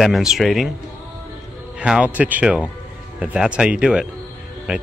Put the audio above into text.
Demonstrating how to chill. That's how you do it. Right?